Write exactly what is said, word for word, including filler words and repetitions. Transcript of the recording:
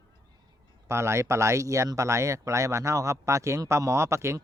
ปลาไหลปลาไหลเอียนปลาไหลปลาไหลบ้านเฮาครับปลาเข็งปลาหมอปลาเข็ง